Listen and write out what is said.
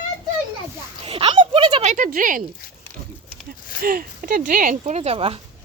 আম্মু পড়ে যাবা, এটা ড্রেন, এটা ড্রেন, পড়ে যাবা।